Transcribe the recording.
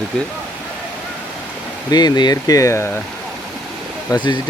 இருக்குது. அப்படியே இந்த இயற்கையை ரசிச்சுட்டு.